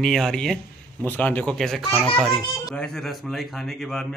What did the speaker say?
नहीं आ रही है। मुस्कान देखो कैसे खाना खा रही है। वैसे रसमलाई खाने के बाद में।